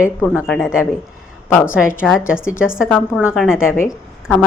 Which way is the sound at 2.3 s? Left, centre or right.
Centre.